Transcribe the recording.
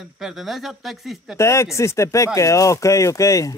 Pertenece a Texistepeque. Texistepeque, ok, ok.